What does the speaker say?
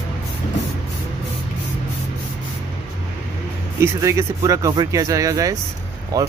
इसी तरीके से पूरा कवर किया जाएगा गाइस। और